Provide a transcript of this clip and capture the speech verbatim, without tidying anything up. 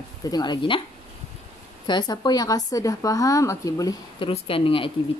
Kita tengok lagi nah. Kalau siapa yang rasa dah faham, okey, boleh teruskan dengan aktiviti.